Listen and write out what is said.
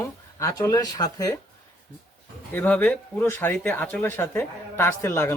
আঁচলের সাথে এভাবে পুরো শাড়িতে আঁচলের সাথে টার্সেল লাগানো।